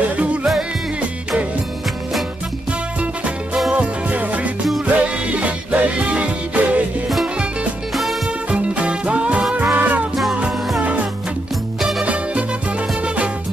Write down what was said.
Too late. Oh, it'll be too late, lady.